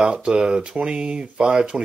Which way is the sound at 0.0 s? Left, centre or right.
Right.